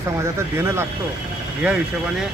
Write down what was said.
समाजाचं देणं लागतो या हिशोबाने.